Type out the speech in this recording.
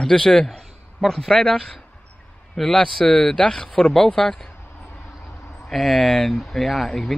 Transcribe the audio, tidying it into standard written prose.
Dus morgen vrijdag, de laatste dag voor de bouwvak. En ja, ik weet